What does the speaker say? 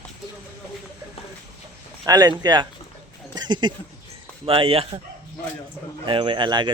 Alin kaya? Maya. Maya. Ay, may alaga.